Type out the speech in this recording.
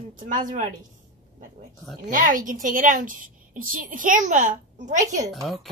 It's a Maserati, by the way. Okay. And now you can take it out and shoot the camera and break it. Okay.